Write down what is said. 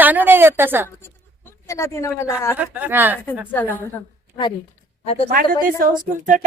आणू नाही देत तसं. फोन केला तिनं मला. हा. चला, भारी. आता माझं ते संस्कृत.